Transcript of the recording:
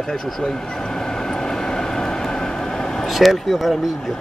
De sus sueños. Sergio Jaramillo.